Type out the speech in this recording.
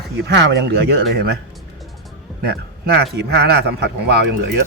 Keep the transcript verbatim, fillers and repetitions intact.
สี่ห้ามันยังเหลือเยอะเลยเห็นไหม เนี่ยหน้าสี่ห้าหน้าสัมผัสของวาล์วยังเหลือเยอะ